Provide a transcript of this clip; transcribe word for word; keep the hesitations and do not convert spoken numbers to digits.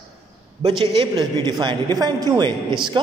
बच्चे, ए plus B defined है। Defined क्यों है? इसका।